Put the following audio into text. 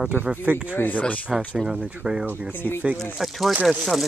Part of a fig tree that we're passing on the trail. You can see figs. A tortoise on the